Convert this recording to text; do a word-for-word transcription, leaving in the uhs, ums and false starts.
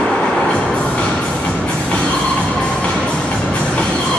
(no speech)